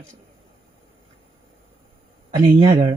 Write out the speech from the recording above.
અને અહીંયા આગળ.